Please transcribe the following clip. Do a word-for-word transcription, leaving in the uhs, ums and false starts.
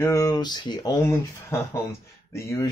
Goose. He only found the usual.